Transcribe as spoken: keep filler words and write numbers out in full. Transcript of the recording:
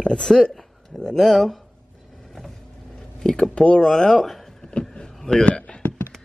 That's it. And then now, you can pull her on out. Look at that.